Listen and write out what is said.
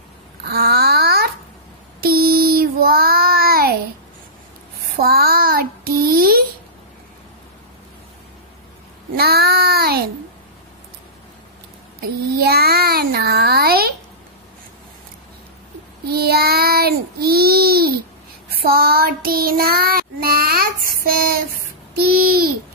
R T Y 49. N I N E 49. Max 50.